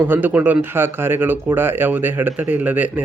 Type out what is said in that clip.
ಅಂದುಕೊಂಡಿರುವಂತಹ ಕಾರ್ಯಗಳು ಕೂಡ ಯಾವುದೇ ಅಡೆತಡೆ ಇಲ್ಲದೆ.